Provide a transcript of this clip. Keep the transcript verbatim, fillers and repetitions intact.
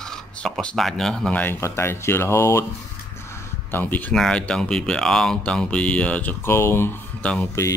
ស្រុកប្រស្ដាច់ណាហ្នឹងឯង គាត់តែងជារហូត តាំងពីខ្នាយ តាំងពីព្រះអង្គ តាំងពីចកោម តាំងពី។